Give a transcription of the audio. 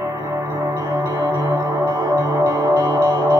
(no speech)